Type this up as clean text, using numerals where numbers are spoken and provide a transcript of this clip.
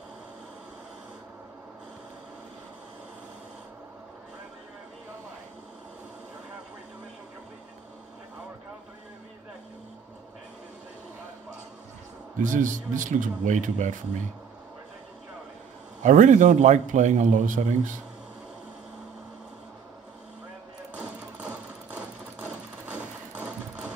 This looks way too bad for me. I really don't like playing on low settings.